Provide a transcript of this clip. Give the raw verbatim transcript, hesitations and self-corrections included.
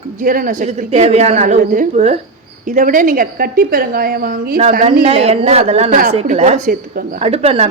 ஜீரண சக்தி தேவையான அளவு உப்பு. இதை விட நீங்கள் கட்டி பெருங்காயம் வாங்கி நான் வெண்ணெய், எண்ணெய் அதெல்லாம் நான் சேர்க்கல. சேர்த்துக்கோங்க. அடுப்பில் நான்.